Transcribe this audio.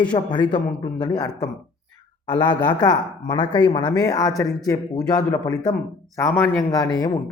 ఫలితం ఉంటుందని అర్థం. అలాగాక మనకై మనమే ఆచరించే పూజాదుల ఫలితం సామాన్యంగానే ఉంటుంది.